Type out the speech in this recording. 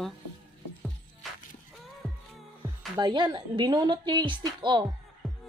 Bayan, binunot niyo yung stick, oh.